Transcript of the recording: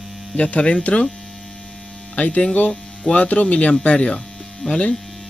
Ya está dentro. Ahí tengo 4 miliamperios, ¿vale?